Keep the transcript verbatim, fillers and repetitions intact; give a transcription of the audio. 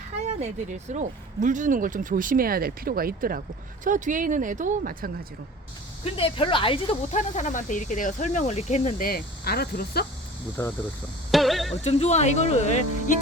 하얀 애들일수록 물 주는 걸 좀 조심해야 될 필요가 있더라고. 저 뒤에 있는 애도 마찬가지로. 근데 별로 알지도 못하는 사람한테 이렇게 내가 설명을 이렇게 했는데 알아들었어? 못 알아들었어. 어쩜 좋아 이거를.